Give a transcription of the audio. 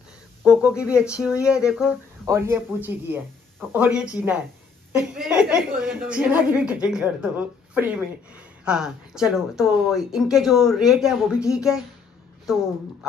Cocoa की भी अच्छी हुई है देखो, और ये पूची की है, और ये चीना है। चीना की भी कटिंग कर दो फ्री में। हाँ चलो, तो इनके जो रेट है वो भी ठीक है, तो।